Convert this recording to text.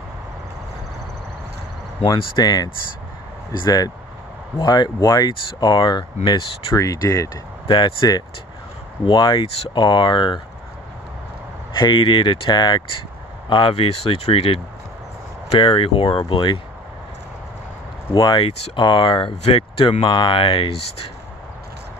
One stance is that whites are mistreated. That's it. Whites are hated, attacked, obviously treated very horribly. Whites are victimized.